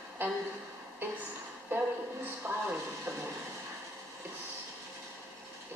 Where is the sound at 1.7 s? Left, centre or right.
Right.